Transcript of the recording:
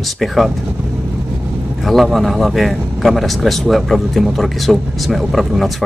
Spěchat. Hlava na hlavě, kamera zkresluje, opravdu ty motorky jsou, jsme opravdu na.